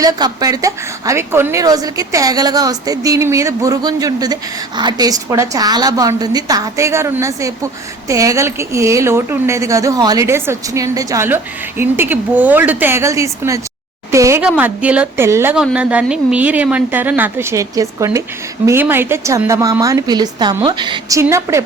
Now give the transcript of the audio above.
కప్పెడితే అవి కొన్ని రోజులకి తేగలుగా వస్తాయి. దీని మీద బురుగుంజు ఉంటుంది, ఆ టేస్ట్ కూడా చాలా బాగుంటుంది. తాతయ్య గారు ఉన్నసేపు తేగలకి ఏ లోటు ఉండేది కాదు. హాలిడేస్ వచ్చినాయి అంటే చాలు ఇంటికి బోల్డ్ తేగలు తీసుకుని వచ్చి, తీగ మధ్యలో తెల్లగా ఉన్నదాన్ని మీరేమంటారో నాతో షేర్ చేసుకోండి. మేమైతే చందమామ అని పిలుస్తాము. చిన్నప్పుడు.